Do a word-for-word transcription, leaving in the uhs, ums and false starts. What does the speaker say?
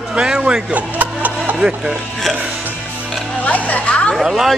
Van Winkle. I like the owl. I like.